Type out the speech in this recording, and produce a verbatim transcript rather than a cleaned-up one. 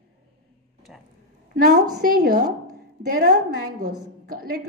Now see here, there are mangoes. Let